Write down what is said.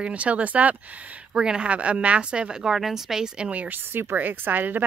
We're going to till this up. We're going to have a massive garden space, and we are super excited about